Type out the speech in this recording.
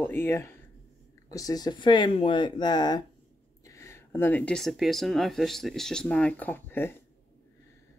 Here, because there's a framework there and then it disappears. I don't know if it's just my copy.